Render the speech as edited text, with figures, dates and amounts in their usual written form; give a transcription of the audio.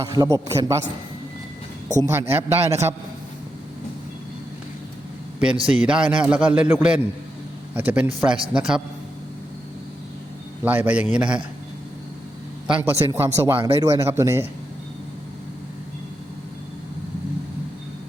ระบบ CAN bus คุมผ่านแอปได้นะครับ เปลี่ยนสีได้นะฮะ แล้วก็เล่นลูกเล่น อาจจะเป็นแฟลชนะครับ ไล่ไปอย่างนี้นะฮะ ตั้งเปอร์เซ็นต์ความสว่างได้ด้วยนะครับตัวนี้